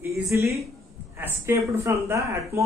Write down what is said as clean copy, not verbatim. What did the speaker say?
Easily escaped from the